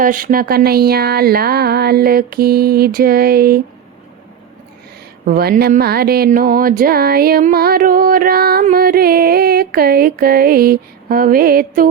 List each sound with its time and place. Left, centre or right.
0.0 s music: right
5.2 s music: right